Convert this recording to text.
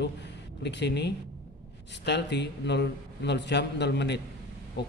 Klik sini, setel di 0 jam 0 menit.